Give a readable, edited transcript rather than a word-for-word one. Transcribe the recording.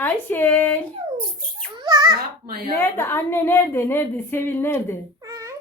Ayşel. Yapma ya. Nerede anne nerede? Nerede? Sevil nerede?